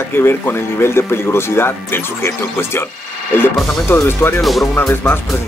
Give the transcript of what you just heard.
Que ver con el nivel de peligrosidad del sujeto en cuestión. El departamento de vestuario logró una vez más presentar